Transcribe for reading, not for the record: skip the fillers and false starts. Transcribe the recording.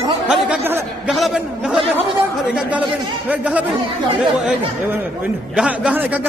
හරි, එකක් ගහලා ගහලා පෙන්න, ගහලා පෙන්න. හරි, එකක් ගහලා පෙන්න. ගහලා පෙන්න. ඒ වෙන්න. ගහන එකක්.